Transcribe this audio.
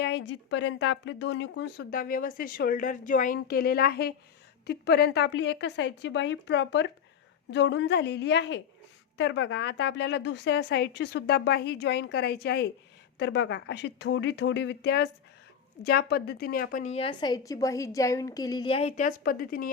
आहे. जिथपर्यंत आपले दोन्हीकडून सुद्धा व्यवस्थित शोल्डर जॉईन केलेला आहे तिथपर्यंत आपली एका साईडची बाही प्रॉपर जोडून झालेली आहे. तर बघा, आता आपल्याला दुसऱ्या साईडची सुद्धा बाही जॉईन करायची आहे. तर बघा, अशी थोडी थोडी व्यत्यास ज्या पद्धतीने आपण या साईडची बाही जॉईन केलेली आहे त्याच पद्धतीने.